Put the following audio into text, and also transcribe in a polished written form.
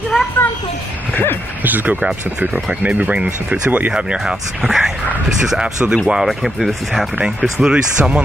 You have fun, kids. Okay, let's just go grab some food real quick. Maybe bring them some food. See what you have in your house. Okay, this is absolutely wild. I can't believe this is happening. There's literally someone